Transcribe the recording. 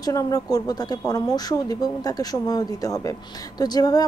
আমরা করব, তাকে পরামর্শও দিব এবং তাকে সময়ও দিতে হবে। তো যেভাবে।